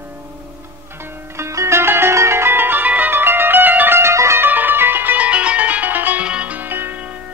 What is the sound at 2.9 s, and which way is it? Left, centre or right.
Music, right.